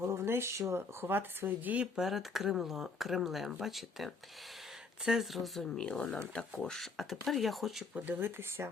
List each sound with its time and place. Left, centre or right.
0.0 s speech: right
2.0 s speech: centre
5.7 s speech: centre
7.9 s speech: right